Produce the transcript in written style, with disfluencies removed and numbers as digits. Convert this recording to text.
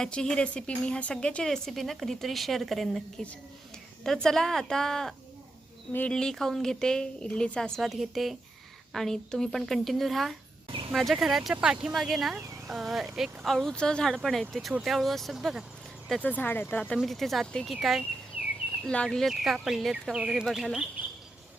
त्याचीही रेसिपी मी ह्या सगळ्याची रेसिपी ना कधीतरी शेअर करेन नक्कीच. तर चला, आता मी इडली खाऊन घेते, इडलीचा आस्वाद घेते आणि तुम्ही पण कंटिन्यू राहा. माझ्या घराच्या पाठीमागे ना एक अळूचं झाड पण आहे. ते छोटे अळू असतात बघा, त्याचं झाड आहे. तर आता मी तिथे जाते की काय लागलेत का, पडलेत का वगैरे बघायला.